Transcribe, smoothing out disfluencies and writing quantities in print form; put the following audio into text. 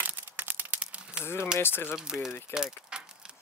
De vuurmeester is ook bezig, kijk.